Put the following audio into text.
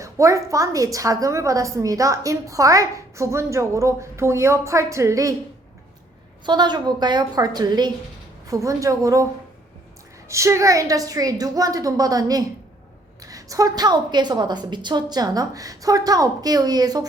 Were funded, 자금을 받았습니다. In part, 부분적으로. 동의어 partly 써놔줘 볼까요? Partly, 부분적으로. Sugar industry, 누구한테 돈 받았니? 설탕 업계에서 받았어. 미쳤지 않아? 설탕 업계에 의해서.